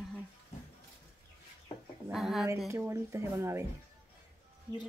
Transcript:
Van a ver qué bonito se van a ver.